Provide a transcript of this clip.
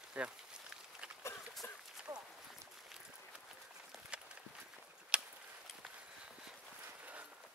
Ya.